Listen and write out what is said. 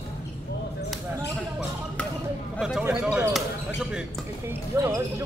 咁啊走嚟走去喺出邊。你記住嗰度。